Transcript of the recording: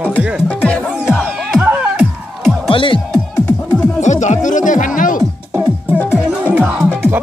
अलि धतुरो देखान्न हौ।